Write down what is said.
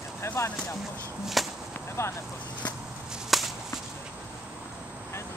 拍把那个 push，拍把那 push。